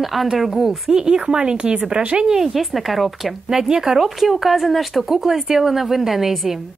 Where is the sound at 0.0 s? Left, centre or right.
Centre.